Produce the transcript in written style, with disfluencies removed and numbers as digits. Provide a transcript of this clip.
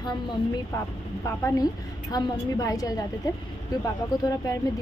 हम mummy papa नहीं, हम मम्मी भाई चल जाते थे, क्योंकि पापा को थोड़ा पैर में।